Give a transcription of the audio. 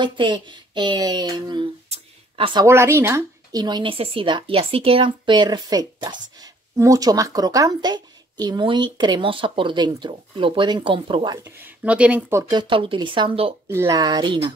A sabor harina y no hay necesidad. Y así quedan perfectas. Mucho más crocante y muy cremosa por dentro. Lo pueden comprobar. No tienen por qué estar utilizando la harina.